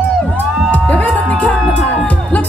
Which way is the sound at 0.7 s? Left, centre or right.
Left.